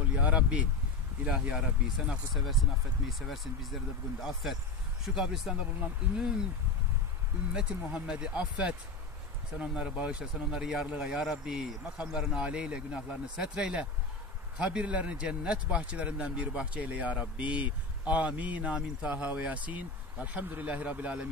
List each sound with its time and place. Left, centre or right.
0.1 s a sound: centre
1.2 s speech: centre
7.5 s speech: centre